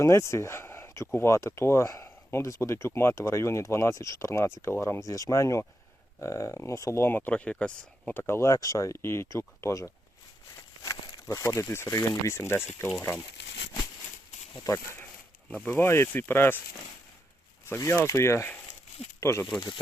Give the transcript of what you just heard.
Пшениці тюкувати, то, ну, десь буде тюк мати в районі 12-14 кг з ячменю. Ну, солома трохи якась, ну, така легша, і тюк теж виходить десь в районі 8-10 кг. Отак набиває цей прес, зав'язує. Теж, друзі,